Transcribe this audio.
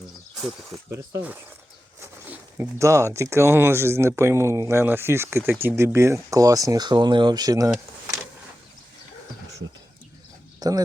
Що ти хочеш, переставиш? Да, тільки воно щось не пойму, наверное, фішки такі класні, що вони взагалі не. Що ти? Та не.